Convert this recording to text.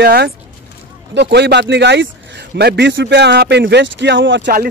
है। तो कोई बात नहीं गाइस, मैं 20 रुपया यहाँ पे इन्वेस्ट किया हूँ और 40।